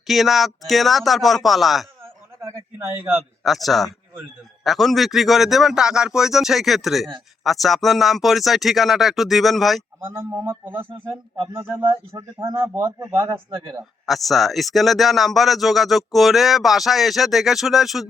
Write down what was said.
কেনা কেনা তারপর পালা। অনেক আগে কিনা এই গাভী। আচ্ছা। এখন বিক্রি করে দেবো। এখন বিক্রি করে দেবেন, টাকার প্রয়োজন সেই ক্ষেত্রে। হ্যাঁ। আচ্ছা, আপনার নাম পরিচয় ঠিকানাটা একটু দিবেন ভাই। আমার নাম মোহাম্মদ পলাশ হোসেন, পাবনা জেলা, ঈশ্বরদী থানা, বহরপুর বাঘহাসলা গ্রাম। আচ্ছা, স্ক্রিনে দেওয়া নাম্বারে যোগাযোগ করে বাসায় এসে দেখে শুনে।